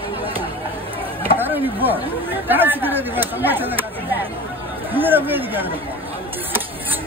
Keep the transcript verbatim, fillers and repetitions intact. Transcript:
நான் தரேன், நீ போ. காசு கிடையாது, சம்பாதிச்சா காசு. இதில் போய் எதுக்கு கேட்குறப்போ?